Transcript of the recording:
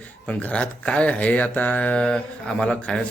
पण घरात काय आहे आता आम्हाला खाण्यास.